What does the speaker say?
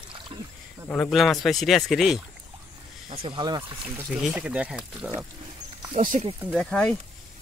অনেকগুলো মাছ পাইছি রে আজকে রে। আজকে ভালো মাছ পাইছি। দর্শককে দেখাই একটু, দাঁড়াও দর্শক একটু দেখাই।